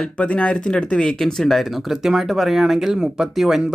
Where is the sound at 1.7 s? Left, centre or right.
Centre.